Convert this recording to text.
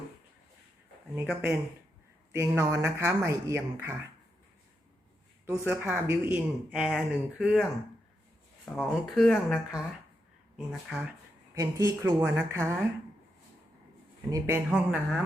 อันนี้ก็เป็นเตียงนอนนะคะ ใหม่เอี่ยมค่ะ ตู้เสื้อผ้า built-in แอร์หนึ่งเครื่องสองเครื่องนะคะ นี่นะคะเป็นที่ครัวนะคะ อันนี้เป็นห้องน้ำ